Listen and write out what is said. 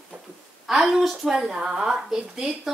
Allonge-toi là et détends.